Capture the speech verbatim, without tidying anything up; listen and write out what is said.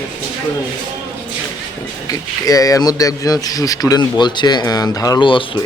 কে- কে- এর মধ্যে একজন স্টুডেন্ট বলছে আহ, ধারালো অস্ত্র।